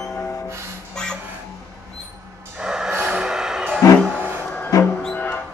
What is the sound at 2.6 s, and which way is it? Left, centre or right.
Music, centre.